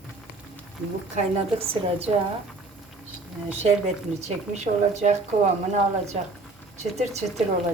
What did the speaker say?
Bu kaynadık sıraca şerbetini çekmiş olacak, kıvamını alacak. Çıtır çıtır olacak.